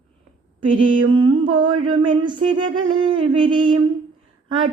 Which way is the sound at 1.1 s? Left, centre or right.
Right.